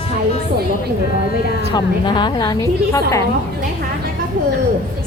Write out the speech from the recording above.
ใช้ส่วนลด 100 ไม่ได้ ฉ่ำนะคะร้านนี้ ที่ที่ ข้าวแตน สองนะคะนั่นก็คือ